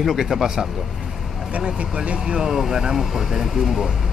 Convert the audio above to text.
Es lo que está pasando? Acá en este colegio ganamos por 31 votos.